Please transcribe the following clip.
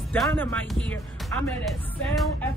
Dynamite here. I'm at Sound.